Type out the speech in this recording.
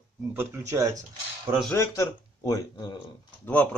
Подключается прожектор, ой, два.